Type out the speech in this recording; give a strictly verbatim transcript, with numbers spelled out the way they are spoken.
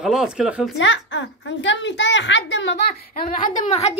خلاص كده خلصت. لا، هنكمل تاني لحد ما بقى لحد ما حد.